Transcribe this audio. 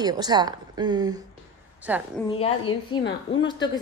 O sea, mirad, y encima unos toques.